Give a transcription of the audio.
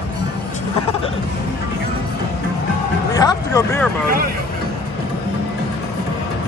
We have to go beer mode.